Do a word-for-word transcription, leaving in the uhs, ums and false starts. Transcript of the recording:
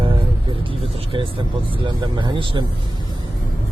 Upierdliwy troszkę jestem pod względem mechanicznym.